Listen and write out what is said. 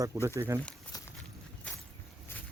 করেছে এখানে।